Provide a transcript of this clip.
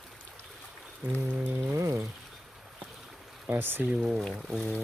ปลาซิวโอ้